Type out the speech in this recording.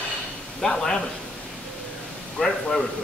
That lamb is great flavor to it.